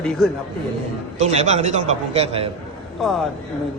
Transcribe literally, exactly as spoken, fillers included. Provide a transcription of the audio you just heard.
ดีขึ้นครับที่เห็นเห็น ตรงไหนบ้างที่ต้องปรับปรุงแก้ไขครับ ก็หนึ่ง